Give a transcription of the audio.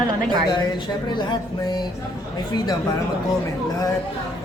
Dahil syempre lahat may freedom para mag-comment. Lahat.